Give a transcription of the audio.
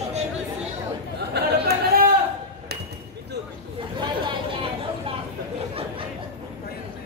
They miss you. Yeah.